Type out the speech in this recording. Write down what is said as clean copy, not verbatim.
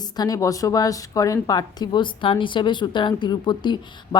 স্থানে বসবাস করেন পার্থিব স্থান হিসেবে। সুতরাং তিরুপতি।